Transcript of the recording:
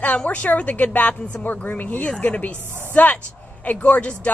We're sure with a good bath and some more grooming, he is going to be such a gorgeous dog.